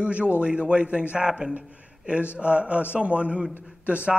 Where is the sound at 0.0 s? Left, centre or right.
Right.